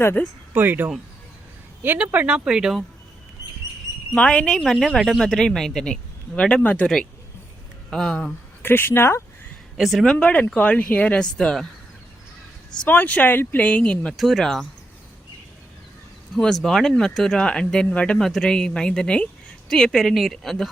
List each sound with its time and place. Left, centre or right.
0.2 s speech: left
0.5 s speech: right
2.1 s speech: centre
4.1 s speech: centre
6.8 s speech: centre
8.6 s speech: left
9.7 s speech: centre
10.5 s speech: centre
12.9 s speech: centre
16.3 s speech: centre